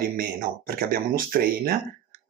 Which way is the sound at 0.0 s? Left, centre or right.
Right.